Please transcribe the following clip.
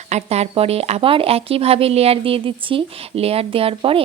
আর তারপরে আবার একইভাবে লেয়ার দিয়ে দিচ্ছি। লেয়ার দেওয়ার পরে।